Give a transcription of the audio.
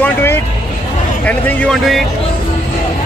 Want to eat? Anything you want to eat?